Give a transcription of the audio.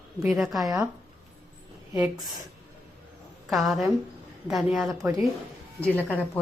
బీరకాయ, ఎగ్స్, కారం, ధనియాల పొడి, జీలకర్ర పొడి.